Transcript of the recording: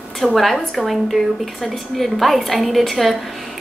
To what I was going through because I just needed advice. I needed to